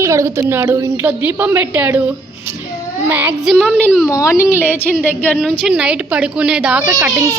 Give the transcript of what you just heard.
కడుగుతున్నాడు, ఇంట్లో దీపం పెట్టాడు. మ్యాక్సిమం నేను మార్నింగ్ లేచిన దగ్గర నుంచి నైట్ పడుకునే దాకా కటింగ్స్.